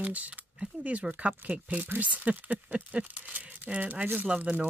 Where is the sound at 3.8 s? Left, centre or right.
Right.